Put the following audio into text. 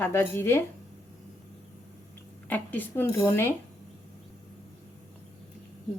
সাদা জিরে, 1 স্পুন ধনে।